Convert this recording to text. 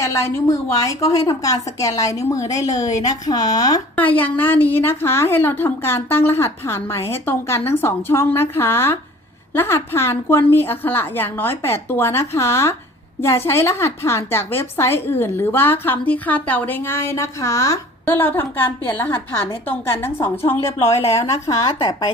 กนลายนิ้วมือไว้ก็ให้ทำการสแกนลายนิ้วมือได้เลยนะคะมายังหน้านี้นะคะ ให้เราทำการตั้งรหัสผ่านใหม่ให้ตรงกันทั้งสองช่องนะคะ รหัสผ่านควรมีอักขระอย่างน้อย 8 ตัวนะคะ อย่าใช้รหัสผ่านจากเว็บไซต์อื่น หรือว่าคำที่คาดเดาได้ง่ายนะคะเมื่อเราทำการเปลี่ยนรหัสผ่านให้ตรงกันทั้งสองช่องเรียบร้อยแล้วนะคะ แต่ไป